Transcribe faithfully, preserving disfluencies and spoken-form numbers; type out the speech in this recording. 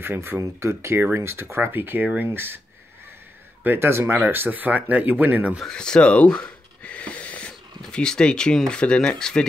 Anything from good keyrings to crappy keyrings. But it doesn't matter, it's the fact that you're winning them. So, if you stay tuned for the next video.